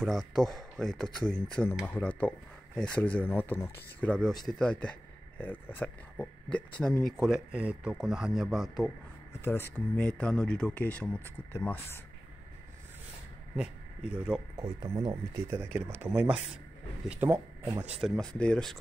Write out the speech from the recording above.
ラーと、2 in 2のマフラーと、それぞれの音の聞き比べをしていただいて、ください。で、ちなみにこれ、このハンニャバーと新しくメーターのリロケーションも作ってます。ね、いろいろこういったものを見ていただければと思います。ぜひともお待ちしておりますので、よろしく。